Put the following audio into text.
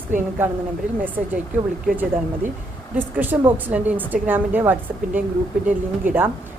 സ്ക്രീനിൽ കാണുന്ന നമ്പറിൽ മെസ്സേജ് അയക്കുകയോ വിളിക്കുകയോ ചെയ്താൽ മതി. ഡിസ്ക്രിപ്ഷൻ ബോക്സിൽ എന്റെ ഇൻസ്റ്റഗ്രാമിന്റെയും വാട്സപ്പിന്റെയും ഗ്രൂപ്പിന്റെയും ലിങ്ക് ഇടാം.